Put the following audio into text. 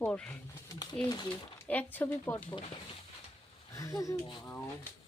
পর, এই যে এক ছবি পর পর।